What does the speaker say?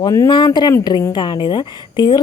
ഒന്നാം തരം ഡ്രിങ്കാണിത്.